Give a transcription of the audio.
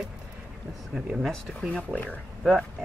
This is going to be a mess to clean up later. But